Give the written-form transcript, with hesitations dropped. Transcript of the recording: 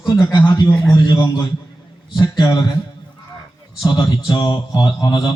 Jokke hadibong muri jebongoi, sekke olode sodor hissu hono jon.